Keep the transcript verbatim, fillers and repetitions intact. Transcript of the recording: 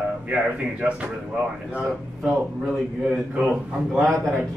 Uh, yeah, everything adjusted really well on you. Yeah, so. Felt really good. Cool. I'm glad that I came.